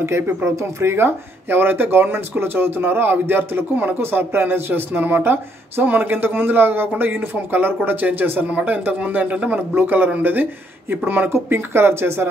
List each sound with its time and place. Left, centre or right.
0.0 s speech: right